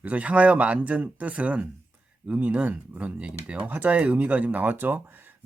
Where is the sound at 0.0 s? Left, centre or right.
Right.